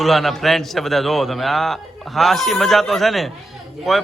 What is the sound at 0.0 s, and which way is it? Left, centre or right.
A man's voice, centre.